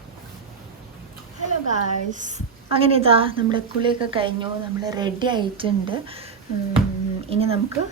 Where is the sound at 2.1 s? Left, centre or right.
Right.